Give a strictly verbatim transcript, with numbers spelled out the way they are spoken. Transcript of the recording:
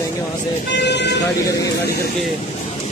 जाएंगे वहाँ से गाड़ी करेंगे, गाड़ी करके।